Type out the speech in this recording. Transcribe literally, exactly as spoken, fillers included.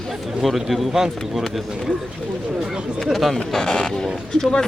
В городі Луганськ, в городі Донецьк. Там і там перебував. Що вас